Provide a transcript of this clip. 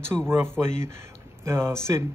Too rough for you. Sitting.